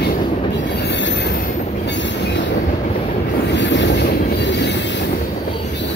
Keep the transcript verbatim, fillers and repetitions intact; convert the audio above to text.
(no speech)